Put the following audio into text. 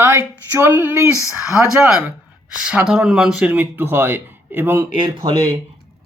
প্রায় 40,000 সাধারণ মানুষের মৃত্যু হয় এবং এর ফলে।